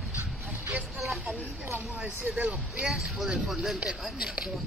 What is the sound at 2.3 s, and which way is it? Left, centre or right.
Speech, centre.